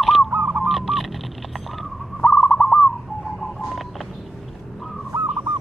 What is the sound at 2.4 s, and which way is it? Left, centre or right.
Bird, left.